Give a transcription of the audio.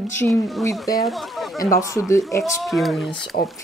Gym with that, and also the experience.